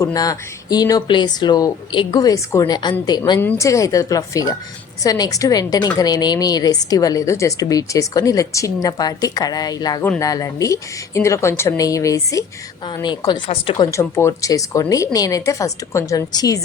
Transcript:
Eno ప్లేస్లో egg వేసుకోండి, అంతే, మంచిగా అవుతుంది ప్లఫీగా. సో నెక్స్ట్ వెంటనే ఇంకా నేనేమి రెస్ట్ ఇవ్వలేదు, జస్ట్ బీట్ చేసుకొని ఇలా చిన్నపాటి కడాయి లాగా ఉండాలండి. ఇందులో కొంచెం నెయ్యి వేసి ఫస్ట్ కొంచెం పోర్ చేసుకోండి. నేనైతే ఫస్ట్ కొంచెం చీజ్.